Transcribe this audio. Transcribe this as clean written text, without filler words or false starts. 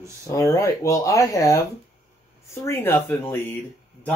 All right. Well, I have 3-0 lead.